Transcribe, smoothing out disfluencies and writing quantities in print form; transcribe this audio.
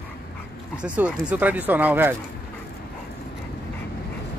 Não sei se tem que ser o tradicional, velho.